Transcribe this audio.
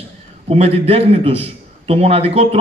Που με την τέχνη τους το μοναδικό τρόπο.